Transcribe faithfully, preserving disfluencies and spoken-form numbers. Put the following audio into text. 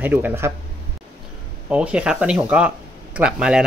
ให้ดูกันนะครับ โอเคครับ ตอนนี้ผมก็กลับมาแล้ว